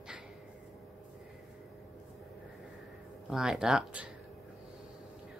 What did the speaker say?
Like that.